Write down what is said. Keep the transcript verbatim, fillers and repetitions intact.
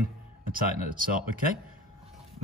And tighten at the top, okay?